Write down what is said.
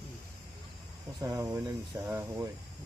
Hosa ha hoi na misa ha hoi.